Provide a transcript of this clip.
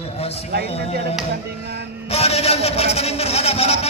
Lain nanti ada pertandingan. Dan tepat sekali berhadapan.